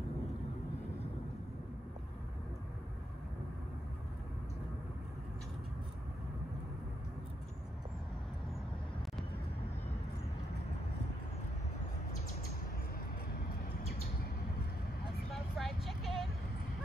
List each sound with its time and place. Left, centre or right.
13.3 s vehicle: left
15.3 s vehicle: centre